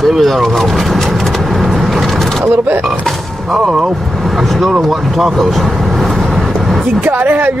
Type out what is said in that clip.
Maybe that'll help. A little bit? I don't know. I still don't want any tacos. You got to have